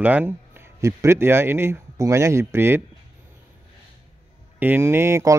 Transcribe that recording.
Bulan hibrid ya, ini bunganya hibrid. Ini.